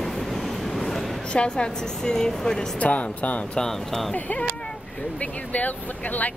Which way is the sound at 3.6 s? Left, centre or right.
Centre.